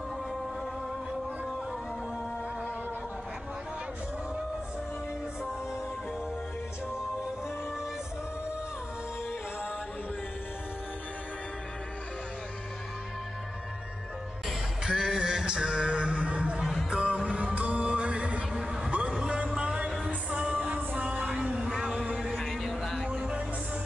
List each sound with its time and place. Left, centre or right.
14.9 s music: centre
18.5 s heart sounds: centre
18.9 s a sound: right
20.2 s music: centre
20.5 s music: right
21.5 s music: centre
22.4 s music: centre
23.0 s music: centre